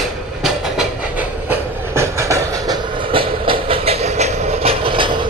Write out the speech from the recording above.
(no speech)